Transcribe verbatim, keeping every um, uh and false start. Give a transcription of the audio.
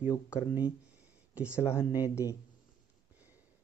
उपयोग करने की सलाह न दें।